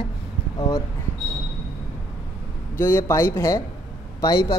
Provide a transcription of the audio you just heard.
और जो ये पाइप है, पाइप।